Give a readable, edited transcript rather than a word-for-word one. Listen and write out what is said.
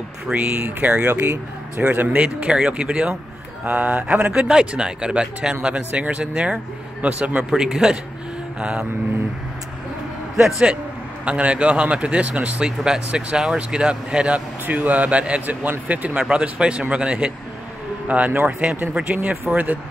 Pre-karaoke. So here's a mid-karaoke video. Having a good night tonight. Got about 10, 11 singers in there. Most of them are pretty good. That's it. I'm going to go home after this. I'm going to sleep for about 6 hours, get up, head up to about exit 150 to my brother's place, and we're going to hit Northampton, Virginia for the